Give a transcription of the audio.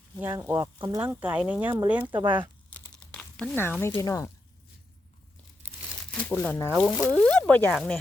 ย่างออกกำลังกายในยามมื้อแลง แต่ว่ามันหนาวไหมพี่น้อง มันกุนละหนาว เบิ่งบ่อึดบ่อยากเนี่ย